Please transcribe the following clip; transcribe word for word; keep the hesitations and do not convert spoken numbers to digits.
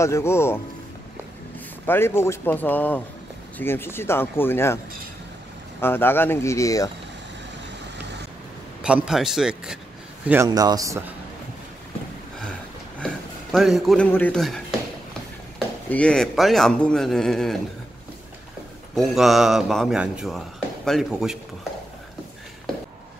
가지고 빨리 보고 싶어서 지금 씻지도 않고 그냥 아, 나가는 길이에요. 반팔 스웩 그냥 나왔어. 빨리 꼬리머리를, 이게 빨리 안 보면은 뭔가 마음이 안 좋아. 빨리 보고 싶어.